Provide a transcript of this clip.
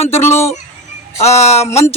మంత్రులు.